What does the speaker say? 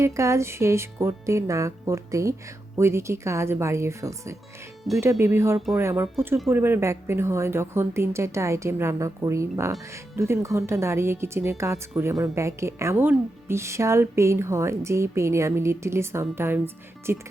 কাজ শেষ করতে না করতেই ওইদিকে কাজ বাড়িয়ে ফেলছে। দুইটা বেবি হওয়ার পরে আমার প্রচুর পরিমাণে ব্যাক পেন হয়। যখন 3-4টা আইটেম রান্না করি বা 2-3 ঘন্টা দাঁড়িয়ে কিচেনে কাজ করি, আমার ব্যাকে এমন বিশাল পেইন হয় যেই পেইনে আমি লিটারালি সামটাইমস চিৎকার।